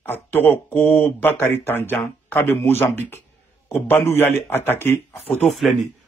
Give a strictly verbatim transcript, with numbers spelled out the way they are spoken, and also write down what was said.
A tɔgɔ ko Bakari Tanjan, k'a bɛ Mozambique, ko bandiw y'ale attaqué. A photo filɛ nin ye.